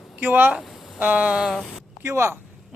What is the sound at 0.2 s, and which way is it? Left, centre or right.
Speech, right.